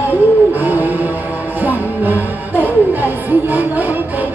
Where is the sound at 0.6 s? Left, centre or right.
Right.